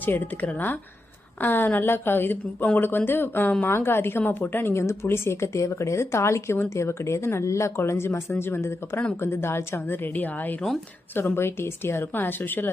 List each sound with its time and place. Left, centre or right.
0.0 s a woman's voice: left